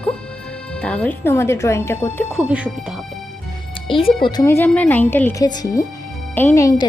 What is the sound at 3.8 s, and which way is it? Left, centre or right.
Speech, left.